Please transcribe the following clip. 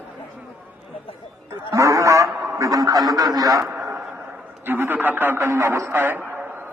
মরহুমা বেগম খালেদা জিয়া জীবিত থাকাকালীন অবস্থায়।